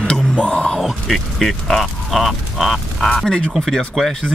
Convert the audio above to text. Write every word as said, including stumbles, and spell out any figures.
Do mal. Terminei de conferir as quests.